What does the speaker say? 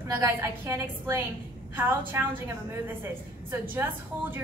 Now guys, I can't explain how challenging of a move this is. So just hold your